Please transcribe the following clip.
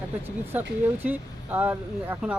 একটা চিকিৎসা পেয়েওছি। আর এখন।